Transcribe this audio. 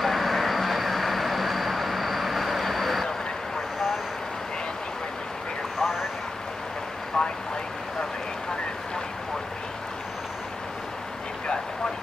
Combined length of 844 feet. You've got 20.